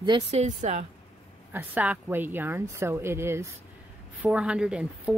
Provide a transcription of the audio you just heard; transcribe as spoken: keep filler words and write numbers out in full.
This is a, a sock weight yarn, so it is four hundred forty.